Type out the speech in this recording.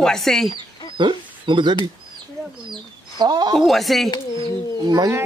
Wasei? Ng'ombe dzadi? Ukuwa sei? Manya.